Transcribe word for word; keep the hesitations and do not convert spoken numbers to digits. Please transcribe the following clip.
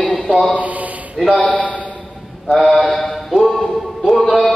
Uttor rinai দূর দূর।